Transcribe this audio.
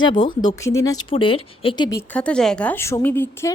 যাব দক্ষিণ দিনাজপুরের একটি বিখ্যাত জায়গা শমী বৃক্ষের।